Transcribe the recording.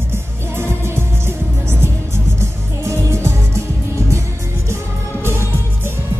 Я лечу навстречу, эй, лови меня, я.